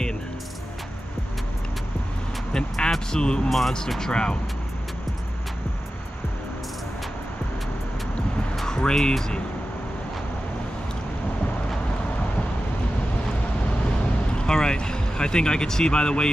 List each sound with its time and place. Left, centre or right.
2.5 s vehicle: centre
3.1 s speech: left
3.4 s speech: centre
4.0 s speech: left
8.6 s music: centre
8.9 s speech: centre
14.3 s speech: centre